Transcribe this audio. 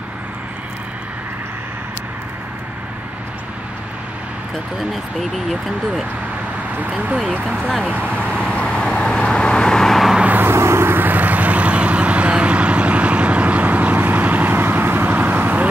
Go to the nest, baby. You can do it. You can do it. You can fly. You can fly.